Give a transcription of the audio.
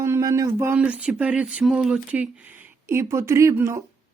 У мене в баночці перець молотий, і потрібно.